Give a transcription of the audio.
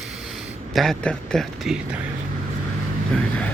Da, da, da, di, da.